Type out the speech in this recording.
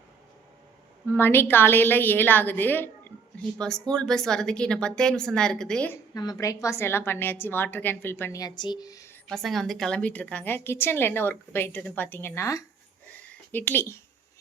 மணி காலையில் 7 ஆகுது. இப்போ ஸ்கூல் பஸ் வர்றதுக்கு இன்னும் 10 நிமிஷம் தான் இருக்குது. நம்ம பிரேக்ஃபாஸ்ட் எல்லாம் பண்ணியாச்சு, water can fill பண்ணியாச்சு. பசங்க வந்து கிளம்பிட்டு இருக்காங்க. கிச்சனில் என்ன ஒர்க் போயிட்டுருக்குன்னு பார்த்தீங்கன்னா இட்லி.